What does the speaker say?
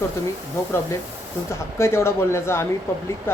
करतो मी, no problem. तुमचा हक्क आहे तेवढा बोलण्याचा. आम्ही पब्लिक.